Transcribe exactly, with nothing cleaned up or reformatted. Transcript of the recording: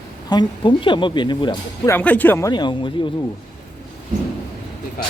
เฮาผมเชื่อมมาเปลี่ยนในผู้ดำผู้ดำใครเชื่อมวะเนี่ยหัว ซี โอ ทู ที่ไฟ